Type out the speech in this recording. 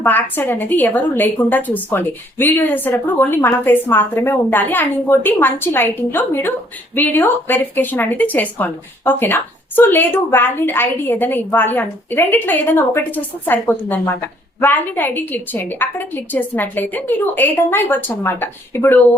Back side అనేది ఎవరు లేకుండా చూసుకోండి. వీడియో చేసేటప్పుడు ఓన్లీ మన ఫేస్ మాత్రమే ఉండాలి. అండ్ ఇంకోటి, మంచి లైటింగ్ లో మీరు వీడియో వెరిఫికేషన్ అనేది చేసుకోండి, ఓకేనా? సో లేదు, వ్యాలిడ్ ఐడి ఏదైనా ఇవ్వాలి అని రెండిట్లో ఏదైనా ఒకటి చేస్తే సరిపోతుంది అనమాట. Valid ID click చేయండి. అక్కడ క్లిక్ చేసినట్లయితే మీరు ఏదన్నా ఇవ్వచ్చు అనమాట. ఇప్పుడు.